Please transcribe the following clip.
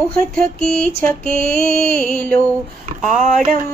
થકી છકેલો. આડમ.